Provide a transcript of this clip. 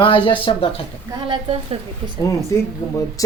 माझ्या शब्दात खात्यात. घालायचं असतं ते खिशात. ती.